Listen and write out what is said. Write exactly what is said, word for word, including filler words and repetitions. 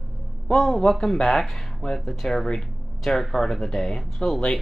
Well, welcome back with the tarot, read, tarot card of the day. It's a little late.